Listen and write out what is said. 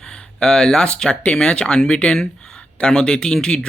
Last চারটে match unbeaten, তার মধ্যে তিনটি।